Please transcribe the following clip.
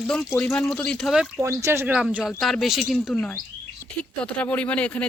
একদম পরিমাণ মতো দিতে হবে 50 গ্রাম জল, তার বেশি কিন্তু নয়। ঠিক ততটা পরিমাণে এখানে।